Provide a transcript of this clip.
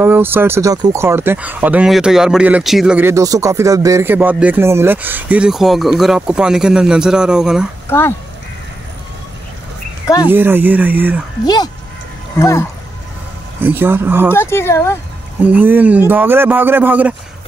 उस साइड से जाके उखाड़ते हैं। और मुझे तो यार बड़ी अलग चीज़ लग रही है दोस्तों, काफ़ी ज़्यादा देर के बाद देखने को मिला है। ये देखो, अगर आपको पानी के अंदर नजर आ रहा होगा ना। कहाँ? ये रहा, ये रहा, ये रहा। ये? हाँ यार, हाँ। क्या चीज़ है वो? भाग रहा है, भाग रहा है, भाग रहा है।